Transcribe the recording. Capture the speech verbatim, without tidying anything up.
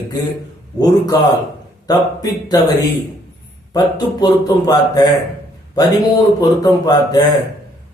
ஒரு கால் தப்பித்தவறி பத்து பொருத்தம் பார்த்தேன், பதிமூணு பொருத்தம் பார்த்தேன்.